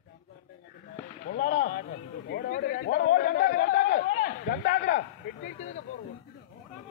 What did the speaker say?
കൊള്ളാടാ. ഓട് ഓട്, രണ്ടാക്ക് രണ്ടാക്ക് രണ്ടാക്കടാ.